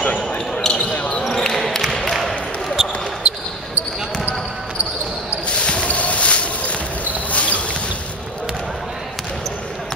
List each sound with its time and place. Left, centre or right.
0.0 s basketball bounce: left
1.4 s basketball bounce: centre
3.3 s basketball bounce: right
5.6 s a sound: left